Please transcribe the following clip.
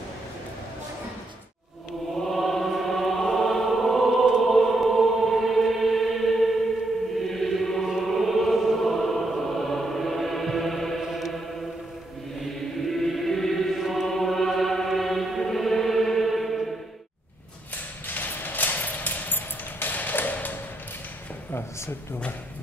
Sed.